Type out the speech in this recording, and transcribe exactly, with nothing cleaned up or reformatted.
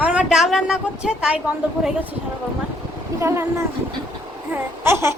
আমার মা ডাল রান্না করছে, তাই গন্ধ পড়ে গেছে সারা ঘর। মা, কি ডাল রান্না? হ্যাঁ।